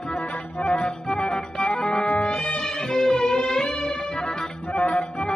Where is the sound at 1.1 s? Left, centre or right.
Left.